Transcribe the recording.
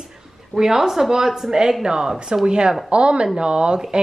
We also bought some eggnog. So we have almond nog.